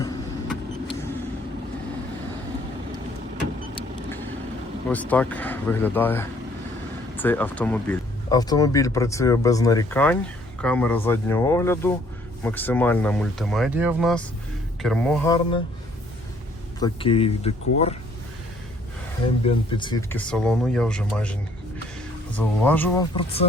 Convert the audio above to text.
Ось так виглядає цей автомобіль. Автомобіль працює без нарікань, камера заднього огляду, максимальна мультимедіа в нас, кермо гарне, такий декор, ембієнт підсвітки салону, я вже майже зауважував про це.